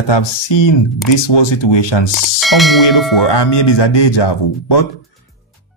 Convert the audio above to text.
I've seen this whole situation somewhere before, or maybe it's a deja vu, but